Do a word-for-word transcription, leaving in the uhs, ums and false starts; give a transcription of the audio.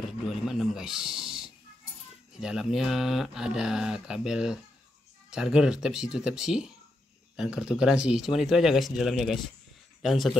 dua lima enam guys. Di dalamnya ada kabel charger Type C to Type C dan kartu garansi. Cuman itu aja guys di dalamnya guys. Dan satu.